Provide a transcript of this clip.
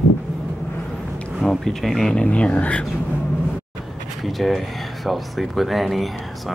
Well, PJ ain't in here. PJ fell asleep with Annie, so.